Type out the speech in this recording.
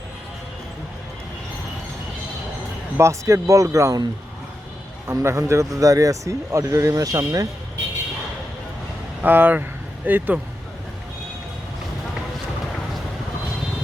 Basketball ground, আমরা এখন যেটাতে দাঁড়িয়ে আছি অডিটোরিয়ামের সামনে। আর এই তো।